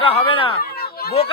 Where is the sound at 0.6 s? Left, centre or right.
Left.